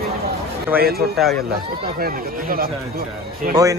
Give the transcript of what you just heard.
तो भाई ये छोटा आ गया। कोई।